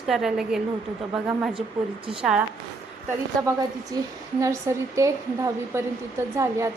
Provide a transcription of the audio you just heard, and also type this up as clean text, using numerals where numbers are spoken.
करायला गेलो होतो. तर बघा माझ्या पोरीची शाळा. तर इथं बघा, तिची नर्सरी ते 10वीपर्यंत इथंच झाली. आता.